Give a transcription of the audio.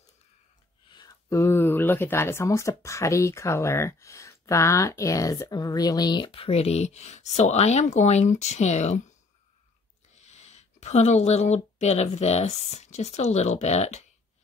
Ooh, look at that. It's almost a putty color. That is really pretty. So I am going to put a little bit of this, just a little bit.